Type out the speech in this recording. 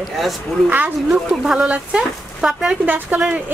Ash blue খুব ভালো লাগছে। তো আপনারা কিন্তু অ্যাশ কালারের।